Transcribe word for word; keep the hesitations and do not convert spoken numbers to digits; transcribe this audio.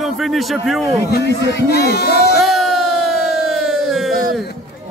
Non finisce più. Non finisce più. Ehi!